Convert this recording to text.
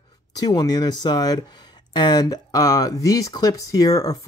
two on the other side. And these clips here are